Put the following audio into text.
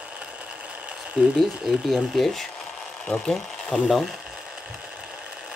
Speed is 80 mph. Okay, come down.